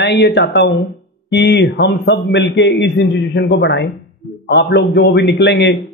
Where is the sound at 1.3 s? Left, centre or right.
Left.